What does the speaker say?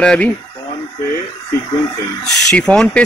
रहा है अभी? शिफॉन पे सीक्वेंस है। शिफॉन पे।